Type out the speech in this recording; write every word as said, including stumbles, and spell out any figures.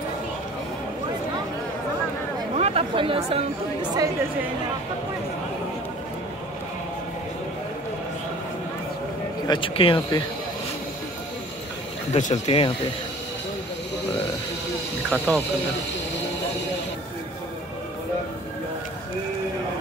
आ चुके हैं यहाँ पे, अंदर चलते हैं यहाँ पे और दिखाता हूँ आपको अंदर।